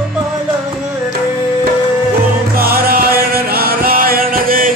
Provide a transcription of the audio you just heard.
Gopal Hare. Om Narayan Narayan Jai.